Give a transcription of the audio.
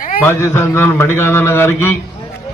మాజీ శాసనసభ్యులు మణికాంతన్న గారికి.